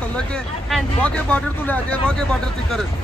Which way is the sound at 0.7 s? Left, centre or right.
Centre.